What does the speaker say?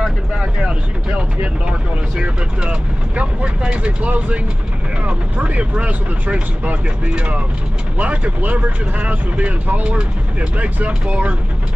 Cracking back out. As you can tell, it's getting dark on us here, but a couple quick things in closing. I'm pretty impressed with the trenching bucket. The lack of leverage it has from being taller, it makes up for.